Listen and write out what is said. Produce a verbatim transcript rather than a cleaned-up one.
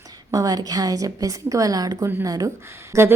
మా వారికి హాయ్ చెప్పేసి ఇంకా వాళ్ళు ఆడుకుంటున్నారు. గదులు.